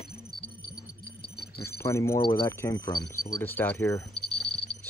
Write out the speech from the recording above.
There's plenty more where that came from. So we're just out here.